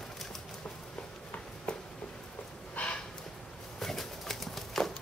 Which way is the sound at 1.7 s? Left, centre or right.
Left.